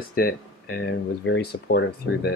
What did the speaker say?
It and was very supportive through this.